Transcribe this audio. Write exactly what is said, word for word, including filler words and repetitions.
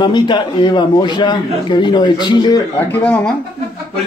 Mamita Eva Moya, que vino de Chile. ¿A qué edad, mamá?